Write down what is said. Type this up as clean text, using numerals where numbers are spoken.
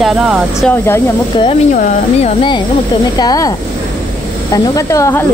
Nó cho giờ nhà một cửa mình nhỏ mẹ có một cửa mẹ cá. À nó có tôi họ.